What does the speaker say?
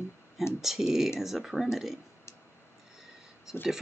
And T is a pyrimidine. So different.